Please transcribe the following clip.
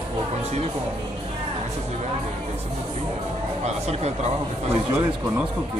¿O coincide con esas ideas de Vicente Trujillo acerca del trabajo que está Pues yo desconozco que